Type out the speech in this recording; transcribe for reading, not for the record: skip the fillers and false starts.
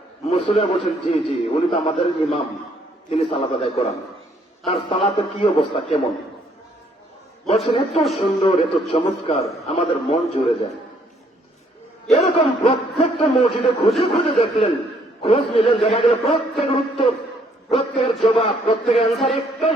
মুসল্লিরা বলছেন, জি জি, উনি তো আমাদের ইমাম, তিনি সালাত আদায় করান। তার সালাতের কি অবস্থা, কেমন? বলছেন, এত সুন্দর, এত চমৎকার, আমাদের মন জুড়ে যায়। এরকম প্রত্যেকটা মসজিদে খুঁজে খুঁজে দেখলেন, খোঁজ নিলেন, দেখা গেল প্রত্যেকের উত্তর, প্রত্যেকের জবাব, প্রত্যেকের অ্যান্সার একটাই।